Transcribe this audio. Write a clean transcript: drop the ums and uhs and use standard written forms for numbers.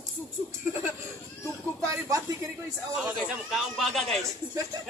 Sug sug. Tugkog tari bati kini guys. Awa guys, kaong baga guys.